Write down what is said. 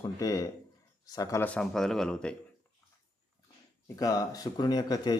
సకల సంపదలు కలుగుతాయి. ఇక శుక్రుని యొక్క తేజ.